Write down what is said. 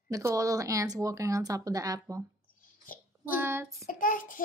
Look at all those ants walking on top of the apple. What?